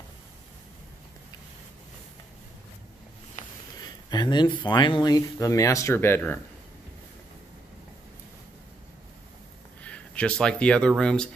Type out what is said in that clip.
And then finally, the master bedroom. Just like the other rooms,